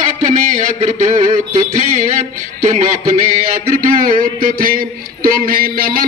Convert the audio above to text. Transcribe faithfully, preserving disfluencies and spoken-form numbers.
अपने अग्रदूत थे, तुम अपने अग्रदूत थे, तुम्हें नमन।